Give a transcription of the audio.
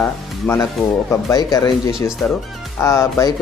మనకు ఒక bike arrange చేసి ఇస్తారు. ఆ బైక్.